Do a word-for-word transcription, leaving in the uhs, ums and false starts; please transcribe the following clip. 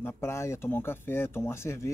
Na praia, tomar um café, tomar uma cerveja.